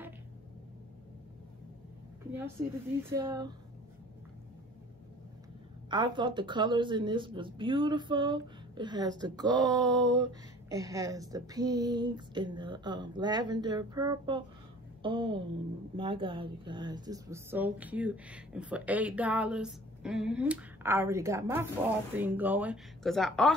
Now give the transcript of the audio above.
Can y'all see the detail? I thought the colors in this was beautiful. It has the gold, it has the pinks and the lavender purple. Oh my God, you guys, this was so cute. And for $8, I already got my fall thing going because I also